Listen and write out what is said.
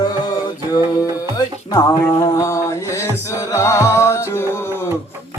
రోజు నా యేసురాజు.